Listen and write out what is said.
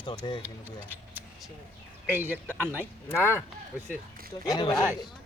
তো দে কিন্তু। এই যে একটা আর নাই। না হইছে। ভাই।